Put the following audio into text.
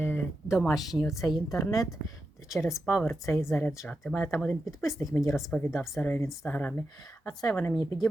Домашній оцей інтернет через Power цей заряджати. У мене там один підписник мені розповідав все в інстаграмі, а це вони мені підібрали.